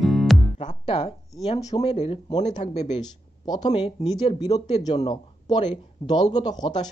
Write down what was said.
রাতটা ইয়ান সোমেরের মনে থাকবে বেশ। প্রথমে নিজের বীরত্বের জন্য, পরে দলগত হতাশা।